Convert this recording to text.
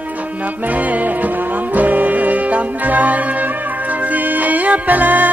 นับแม่ตามเธอตามใจ เสียไปแล้